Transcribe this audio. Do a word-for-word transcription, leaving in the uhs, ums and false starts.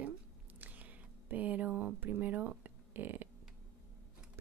Pero primero eh,